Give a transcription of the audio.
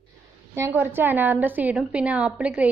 ഞാൻ കുറച്ച് അനാറിന്റെ സീഡും പിന്നെ ആപ്പിൾ.